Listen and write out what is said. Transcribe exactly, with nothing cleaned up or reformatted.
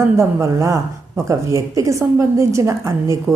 ఆనందం వల్ల ఒక వ్యక్తికి సంబంధించిన అన్ని.